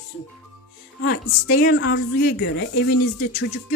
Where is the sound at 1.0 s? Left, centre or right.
Left.